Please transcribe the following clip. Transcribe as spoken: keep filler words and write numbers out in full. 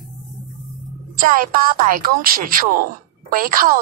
在八百公尺处，为靠。